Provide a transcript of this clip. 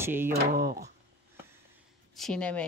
Şey yok. Çiğneme.